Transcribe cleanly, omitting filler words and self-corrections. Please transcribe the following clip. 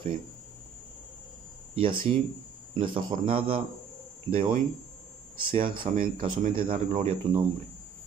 Fe. Y así nuestra jornada de hoy sea casualmente dar gloria a tu nombre.